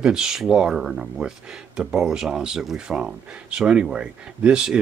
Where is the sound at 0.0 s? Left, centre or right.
Centre.